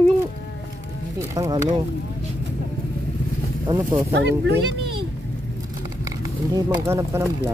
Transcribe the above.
Yung hindi pang ano. Ano to? Bakit blue yan eh? Hindi, maghanap ka ng black.